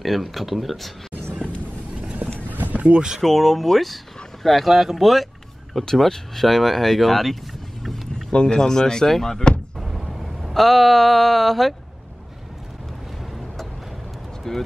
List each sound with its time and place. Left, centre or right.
0.0 s speech: centre
2.4 s vehicle: right
3.2 s speech: centre
5.9 s speech: centre
8.3 s speech: left
8.5 s speech: left
9.8 s a sound: centre
10.5 s speech: centre
14.5 s speech: centre